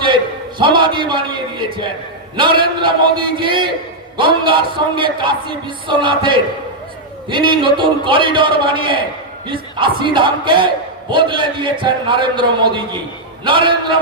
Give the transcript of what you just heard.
সমাধি বানিয়ে দিয়েছেন। নরেন্দ্র মোদীজি গঙ্গার সঙ্গে কাশী বিশ্বনাথের তিনি নতুন করিডোর বানিয়ে কাশীধামকে বদলে দিয়েছেন নরেন্দ্র মোদীজি। নরেন্দ্র।